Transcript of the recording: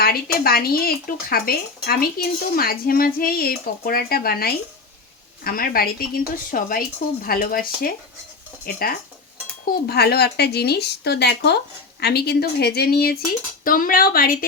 বাড়িতে বানিয়ে একটু খাবে। আমি কিন্তু মাঝে মাঝেই এই পকোড়াটা বানাই, আমার বাড়িতে কিন্তু সবাই খুব ভালোবাসে, এটা খুব ভালো একটা জিনিস। তো দেখো আমি কিন্তু ভেজে নিয়েছি, তোমরাও বাড়িতে।